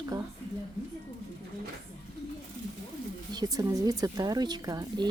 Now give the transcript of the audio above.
Чи це не звідси терочка? І